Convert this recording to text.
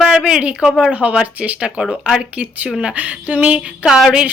পারবে রিকভার হওয়ার চেষ্টা করো, আর কিচ্ছু না। তুমি কারোর।